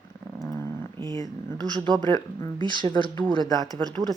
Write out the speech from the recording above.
І дуже добре більше вердури дати. Вердури.